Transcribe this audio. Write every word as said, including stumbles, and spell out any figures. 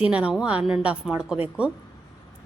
ನಾವು on and of ಮಾಡ್ಕೋಬೇಕು.